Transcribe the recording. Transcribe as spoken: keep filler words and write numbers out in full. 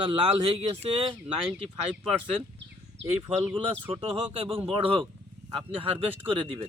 লাল হয়ে গেছে ninety five percent. এই ফলগুলো ছোট হোক এবং বড় হোক, আপনি হারভেস্ট করে দিবেন।